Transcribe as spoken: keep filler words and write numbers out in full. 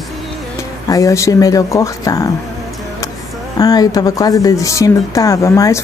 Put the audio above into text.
Aí eu achei melhor cortar. Ah, eu tava quase desistindo, tava, mas